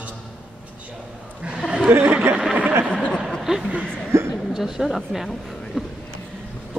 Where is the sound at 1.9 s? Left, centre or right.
Right.